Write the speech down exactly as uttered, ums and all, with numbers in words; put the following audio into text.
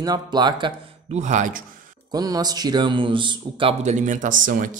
Na placa do rádio. Quando nós tiramos o cabo de alimentação aqui,